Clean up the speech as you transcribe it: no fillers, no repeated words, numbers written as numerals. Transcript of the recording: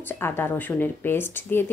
আদা রসুনের পেস্ট দিয়ে।